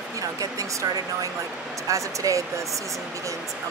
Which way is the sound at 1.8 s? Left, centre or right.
Right.